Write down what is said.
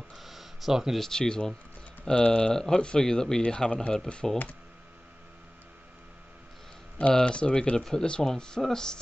So I can just choose one. Hopefully that we haven't heard before. So we're going to put this one on first.